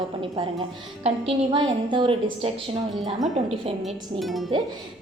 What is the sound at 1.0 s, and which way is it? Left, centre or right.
A woman's voice, right.